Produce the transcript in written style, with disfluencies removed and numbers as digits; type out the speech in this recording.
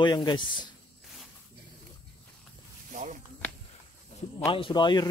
Goyang, guys. Naik sudah air.